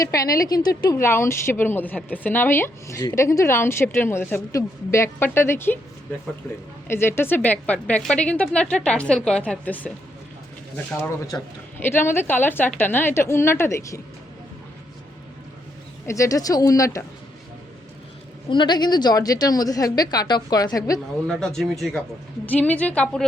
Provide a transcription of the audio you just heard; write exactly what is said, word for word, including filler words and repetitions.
প্যানেলে কিন্তু একটু রাউন্ড শেপের মধ্যে থাকতেছে না ভাইয়া? জি। এটা কিন্তু রাউন্ড শেপের মধ্যে থাকবে। একটু ব্যাক পার্টটা দেখি। Back part plane. এই যে এটা হচ্ছে back part. Back পার্টে কিন্তু আপনার একটা টার্সেল করা থাকতেছে। এটা কালার হবে চারটা। এটার মধ্যে কালার চারটা না? এটা উন্নাটা দেখি। এই যে এটা হচ্ছে উন্নাটা। উন্নাটা কিন্তু জর্জেটের মধ্যে থাকবে, কাট অফ করা থাকবে। না, ওড়নাটা জিমিচুই কাপড়। জিমিচুই কাপড়ের।